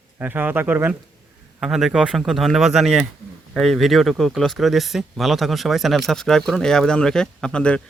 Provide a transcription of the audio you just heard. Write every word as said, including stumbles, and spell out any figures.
সহায়তা করবেন। আপনাদেরকে অসংখ্য ধন্যবাদ জানিয়ে এই ভিডিওটুকু ক্লোজ করে দিচ্ছি। ভালো থাকুন সবাই, চ্যানেল সাবস্ক্রাইব করুন এই আবেদন রেখে আপনাদের।